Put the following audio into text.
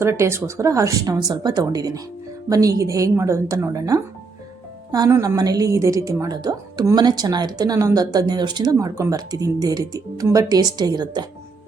ಟೇಸ್ಟ್ಗೋಸ್ಕರ ಅರಿಶಿನ ಒಂದು ಸ್ವಲ್ಪ ತೊಗೊಂಡಿದ್ದೀನಿ. ಬನ್ನಿ, ಈಗ ಇದು ಹೇಗೆ ಮಾಡೋದು ಅಂತ ನೋಡೋಣ. ನಾನು ನಮ್ಮ ಮನೇಲಿ ಇದೇ ರೀತಿ ಮಾಡೋದು, ತುಂಬಾ ಚೆನ್ನಾಗಿರುತ್ತೆ. ನಾನು ಒಂದು 10-15 ವರ್ಷದಿಂದ ಮಾಡ್ಕೊಂಡು ಬರ್ತಿದ್ದೀನಿ ಇದೇ ರೀತಿ. ತುಂಬ ಟೇಸ್ಟಿಯಾಗಿರುತ್ತೆ.